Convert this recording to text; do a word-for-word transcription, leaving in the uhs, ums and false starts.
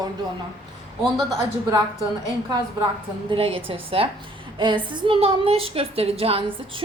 Yorduğunu, onda da acı bıraktığını, enkaz bıraktığını dile getirse, e, sizin ona anlayış göstereceğinizi.